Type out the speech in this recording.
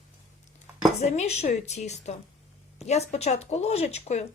Замішую тісто. Я спочатку ложечкою.